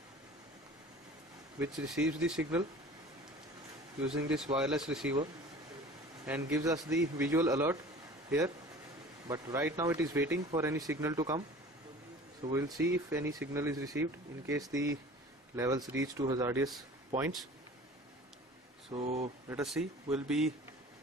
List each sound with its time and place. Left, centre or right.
1.6 s speech: centre
4.1 s speech: centre
6.2 s speech: centre
12.5 s speech: centre
18.9 s speech: right
19.5 s speech: centre